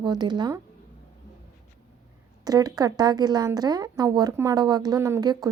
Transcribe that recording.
ಆಗೋದಿಲ್ಲ. ಥ್ರೆಡ್ ಕಟ್ಟಾಗಿಲ್ಲ ಅಂದರೆ ನಾವು ವರ್ಕ್ ಮಾಡೋವಾಗಲೂ ನಮಗೆ.